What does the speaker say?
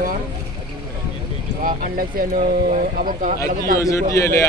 Waaw, ànd ak seen avocat. A dit aujourd'hui elle est.